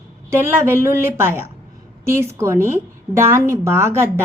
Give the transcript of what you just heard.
తెల్ల వెల్లుల్లిపాయ తీసుకొని దాన్ని బాగా.